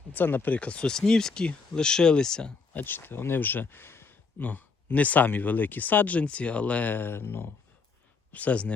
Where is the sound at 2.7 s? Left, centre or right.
Left.